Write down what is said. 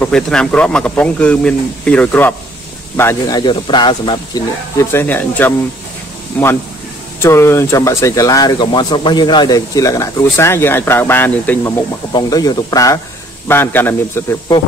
ប្រភេទថ្នាំគ្រាប់មួយកំប៉ុងគឺមាន200គ្រាប់បាទយើងអាចយកទៅប្រើសម្រាប់ជាពិសេសអ្នកចិញ្ចឹមមាន់ជុលចិញ្ចឹមបក្សីកាឡាឬក៏មាន់ស្រុករបស់យើងហើយដែលជាលក្ខណៈគ្រួសារយើងអាចប្រើបានយើងទិញមួយមុខមួយកំប៉ុងទៅយើងទៅប្រើបានកាន់តែមានប្រសិទ្ធភាពខ្ពស់។